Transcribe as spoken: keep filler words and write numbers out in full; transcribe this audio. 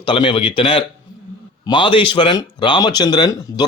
தலைமை வகித்தனர். மாதேஸ்வரன், ராமச்சந்திரன்.